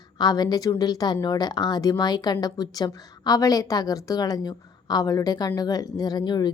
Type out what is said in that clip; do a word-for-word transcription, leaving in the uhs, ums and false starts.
അവന്റെ ചുണ്ടിൽ തന്നോട് ആദ്യമായി കണ്ട പുച്ഛം അവളെ തകർത്തു കളഞ്ഞു. അവളുടെ കണ്ണുകൾ നിറഞ്ഞൊഴുകി.